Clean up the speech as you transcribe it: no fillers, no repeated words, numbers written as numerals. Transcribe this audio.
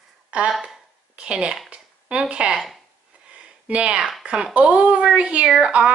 Up, connect. Okay. Now, come over here.